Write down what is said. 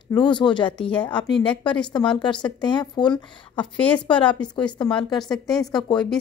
Loose हो जाती है। अपनी नेक पर इस्तेमाल कर सकते हैं, फुल फेस पर आप इसको इस्तेमाल कर सकते हैं, इसका कोई भी।